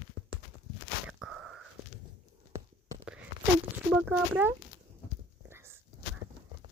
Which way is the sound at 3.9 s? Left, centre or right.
Centre.